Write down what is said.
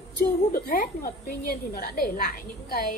Chưa hút được hết, nhưng mà tuy nhiên thì nó đã để lại những cái.